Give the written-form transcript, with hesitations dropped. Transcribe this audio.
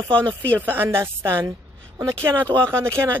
If unu fail fi understand. Unu cannot walk and unu cannot.